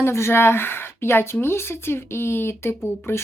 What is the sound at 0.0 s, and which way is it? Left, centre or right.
A woman's voice, left.